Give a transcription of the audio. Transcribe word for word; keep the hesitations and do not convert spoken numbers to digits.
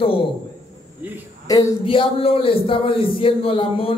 El diablo le estaba diciendo a la mona.